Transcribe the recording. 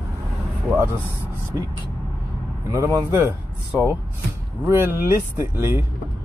Well, I just speak. You know the ones there. So, realistically,